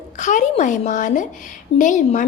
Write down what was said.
கரிமயமான நெல்.